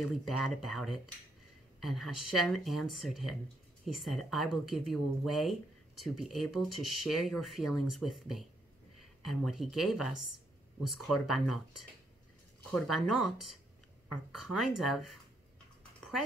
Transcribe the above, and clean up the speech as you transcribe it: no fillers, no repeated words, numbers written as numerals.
Really bad about it. And Hashem answered him. He said, I will give you a way to be able to share your feelings with me. And what he gave us was korbanot. Korbanot are kind of